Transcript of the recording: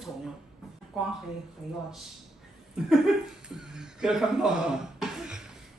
虫了。光黑黑要吃。不要看不到啊。